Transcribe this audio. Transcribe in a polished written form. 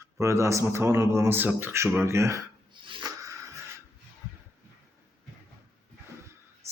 Burada asma tavan uygulaması yaptık şu bölgeye.